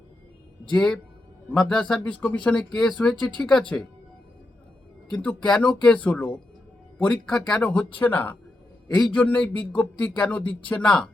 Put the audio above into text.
যে মাদ্রাসা সার্ভিস কমিশনে কেস হয়েছে ঠিক আছে, কিন্তু কেন কেস হলো, পরীক্ষা কেন হচ্ছে না, এই জন্যেই বিজ্ঞপ্তি কেন দিচ্ছে না?